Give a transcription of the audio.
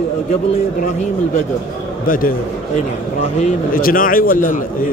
قبلي إبراهيم البدر. بدر. اي نعم، إبراهيم البدر. جناعي ولا؟